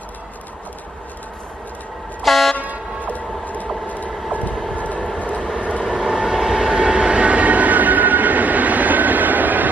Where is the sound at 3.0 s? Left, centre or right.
Left.